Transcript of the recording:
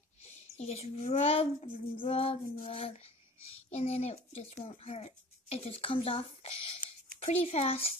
You just rub and rub and rub, and then it just won't hurt. It just comes off pretty fast.